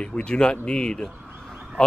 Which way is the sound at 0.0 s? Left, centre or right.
Centre.